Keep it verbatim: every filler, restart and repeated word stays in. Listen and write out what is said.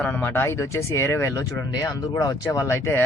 అనమాట. ఇది వచ్చేసి ఏరేవేలో చూడండి, అందరూ కూడా వచ్చే వాళ్ళు అయితే.